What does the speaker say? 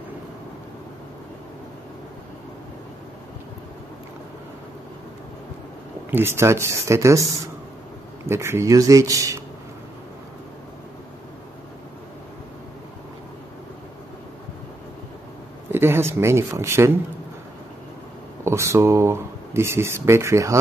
Discharge status, battery usage. It has many functions. Also, this is battery health.